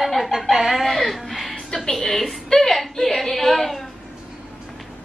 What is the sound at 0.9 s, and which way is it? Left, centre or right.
Music, centre.